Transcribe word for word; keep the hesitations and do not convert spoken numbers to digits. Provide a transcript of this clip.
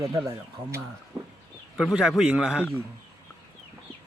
อนเท่าไหร่หรอกเขามา เป็นผู้ชายผู้หญิงเหรอฮะ ผู้หญิง